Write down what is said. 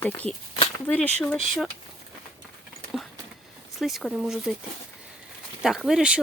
Такі. Вирішила, що слизько, не можу зайти. Так, вирішила.